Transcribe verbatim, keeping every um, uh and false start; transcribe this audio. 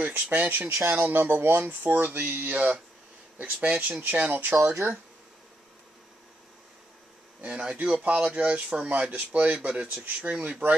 Expansion channel number one for the uh, expansion channel charger. And I do apologize for my display, but it's extremely bright.